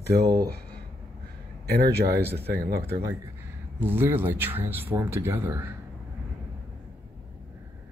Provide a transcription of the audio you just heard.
They'll energize the thing. And look, they're like literally transformed together.